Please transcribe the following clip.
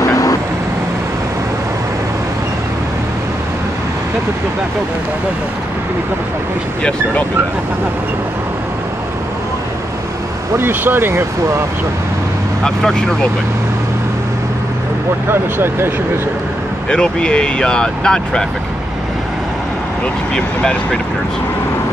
Tempted to go back over there, but I know they'll give me double citation. Yes, sir. Don't do that. What are you citing him for, officer? Obstruction of roadway. And what kind of citation is it? It'll be a non-traffic. It'll just be a magistrate appearance.